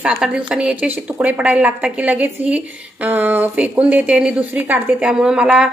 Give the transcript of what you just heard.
7-8 दिवसांनी याचे असे तुकडे पडायला लागतात की लगेच ही फेकून देते आणि दुसरी काढते. त्यामुळे मला.